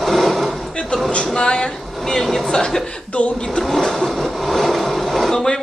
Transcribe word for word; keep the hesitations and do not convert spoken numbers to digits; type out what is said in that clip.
Это ручная мельница, долгий труд. Но мы его